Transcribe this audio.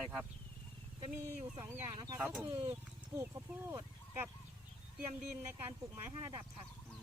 ครับ จะมีอยู่2อย่างนะคะ ครับ ก็คือปลูกข้าวโพดกับ เตรียมดินในการปลูกไม้5ระดับค่ะ